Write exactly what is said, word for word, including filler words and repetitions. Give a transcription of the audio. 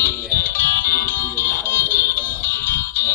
ดูแลสถานที่ที่เราอยู่ก็